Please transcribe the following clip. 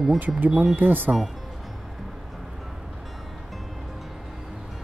Algum tipo de manutenção.